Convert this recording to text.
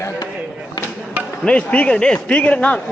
Speaker டே speaker. நான்.